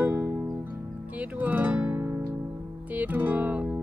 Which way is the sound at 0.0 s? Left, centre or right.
Right.